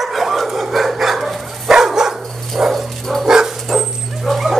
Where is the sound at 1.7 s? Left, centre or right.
Centre.